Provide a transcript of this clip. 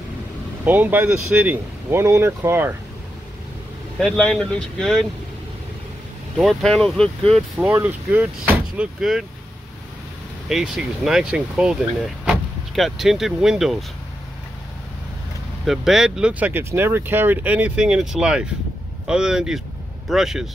Owned by the city, one owner car. Headliner looks good. Door panels look good. Floor looks good. Seats look good. AC is nice and cold in there. It's got tinted windows. The bed looks like it's never carried anything in its life other than these brushes.